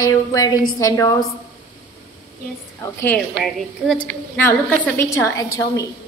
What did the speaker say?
Are you wearing sandals? Yes. Okay, very good. Now look at the picture and tell me.